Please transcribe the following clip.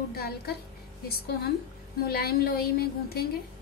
डालकर इसको हम मुलायम लोई में गूंथेंगे।